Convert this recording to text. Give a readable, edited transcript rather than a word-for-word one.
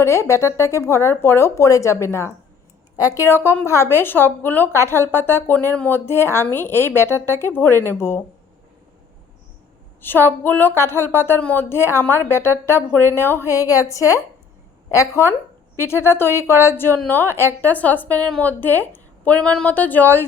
ব্যাটারটাকে ভরার পরেও পড়ে যাবে না। একই রকমভাবে সবগুলো কাঁঠাল পাতা কোণের মধ্যে আমি এই ব্যাটারটাকে ভরে নেব। সবগুলো কাঁঠাল পাতার মধ্যে আমার ব্যাটারটা ভরে নেওয়া হয়ে গেছে। এখন পিঠেটা তৈরি করার জন্য একটা সসপ্যানের মধ্যে পরিমাণ মতো জল।